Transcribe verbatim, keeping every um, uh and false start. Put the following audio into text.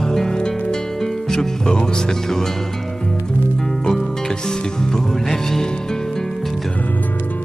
Je pense à toi. Oh que c'est beau la vie, tu dors.